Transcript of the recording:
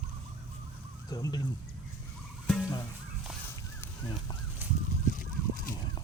เสริมดิน มา เนี่ย